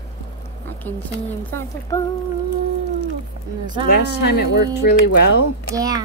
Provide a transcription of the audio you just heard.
I can see inside the bowl from the Last time it worked really well. Yeah.